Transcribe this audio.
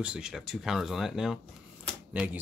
So you should have 2 counters on that now. Now you can use